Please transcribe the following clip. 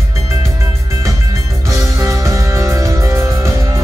(no speech)